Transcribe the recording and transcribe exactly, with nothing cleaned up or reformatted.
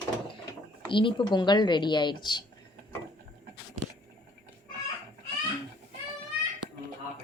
இனிப்பு பொங்கல் ரெடி ஆயிடுச்சு.